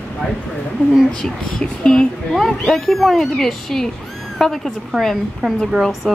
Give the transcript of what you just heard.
Isn't she cute? I keep wanting it to be a she. Probably because of Prim. Prim's a girl, so.